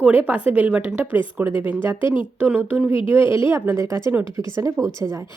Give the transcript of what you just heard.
করে পাশে বেল বাটনটা প্রেস করে দেবেন, যাতে নিত্য নতুন ভিডিও এলেই আপনাদের কাছে নোটিফিকেশানে পৌঁছে যায়।